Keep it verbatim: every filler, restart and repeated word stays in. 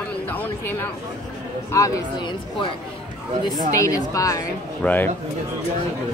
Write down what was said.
The owner came out, obviously, in support of this status bar. Right.